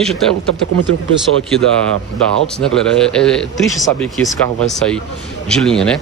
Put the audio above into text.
Gente, até eu tava até comentando com o pessoal aqui da Altus, né, galera? É triste saber que esse carro vai sair de linha, né?